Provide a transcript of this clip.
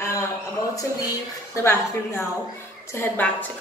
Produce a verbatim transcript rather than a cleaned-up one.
Uh, about to leave the bathroom now to head back to